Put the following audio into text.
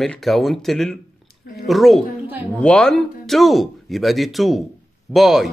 Count لل row 1 2، يبقى دي 2 by.